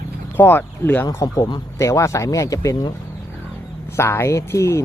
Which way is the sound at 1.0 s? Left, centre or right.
Left.